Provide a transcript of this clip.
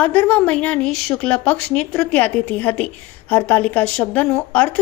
ભાદરવા મહિનાની શુક્લ પક્ષની તૃતીયા તિથિ હતી. હરતાલિકા શબ્દનો અર્થ